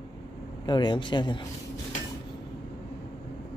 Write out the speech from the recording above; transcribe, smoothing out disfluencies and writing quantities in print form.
Đâu để em xem xem nào.